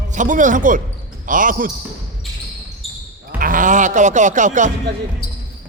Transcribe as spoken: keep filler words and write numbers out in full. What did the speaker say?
잡으면 한 골. 아, good. 아, 아까 아까 아까 아까.